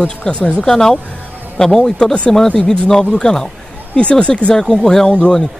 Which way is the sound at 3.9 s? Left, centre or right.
Left.